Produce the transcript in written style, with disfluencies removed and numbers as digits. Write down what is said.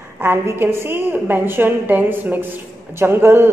And we can see mentioned dense mixed jungle.